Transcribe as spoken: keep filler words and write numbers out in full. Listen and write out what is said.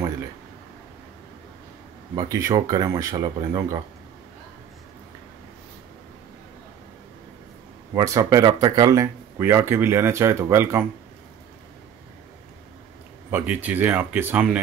समझ ले। बाकी शौक करें माशाल्लाह परिंदों का। व्हाट्सएप पे रब्ता कर लें, कोई आके भी लेना चाहे तो welcome. बाकी चीज़ें आपके सामने।